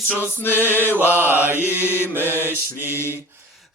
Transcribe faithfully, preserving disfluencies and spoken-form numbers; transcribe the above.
Wstrząsnęła i myśli.